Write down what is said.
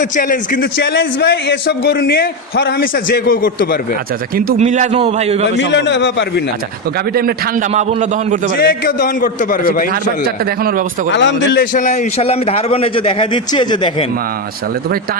Challenge, কিন্তু challenge ভাই এসব গরু নিয়ে হর হামেশা যে কেউ করতে পারবে। আচ্ছা আচ্ছা, কিন্তু মিলানো ভাই ওইভাবে মিলানো এভাবে পারবি না। আচ্ছা, তো গাভীটা এমনি ঠান্ডা, মা বোনরা দহন করতে পারবে, যে কেউ দহন করতে পারবে ভাই ইনশাআল্লাহ। ধার চারটা দেখানোর ব্যবস্থা করে। আলহামদুলিল্লাহ ইনশাআল্লাহ আমি ধার বানাই যে দেখা দিচ্ছি, এই যে দেখেন। মাশাআল্লাহ, তো ভাই।